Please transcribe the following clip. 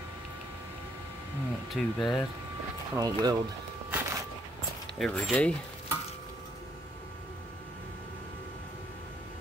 Not too bad. I don't weld every day.